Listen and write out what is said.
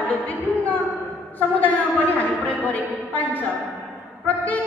विभिन्न समुदायमा पनि हामी प्रयोग गरेको पाइन्छ। प्रत्येक।